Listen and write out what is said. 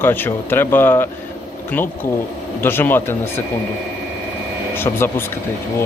Качував. Треба кнопку дожимати на секунду, щоб запустити. Во.